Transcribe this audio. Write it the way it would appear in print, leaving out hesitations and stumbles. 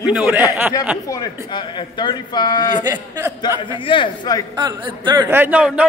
We know that. Jeff, you fought at 35. Yeah, it's like 30. Hey, no.